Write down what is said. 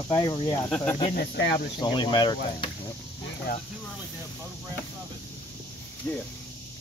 Favor, yeah. So it didn't establish. It's only a matter of time. Yep. Yeah. Was it too early to have photographs of it? Yeah.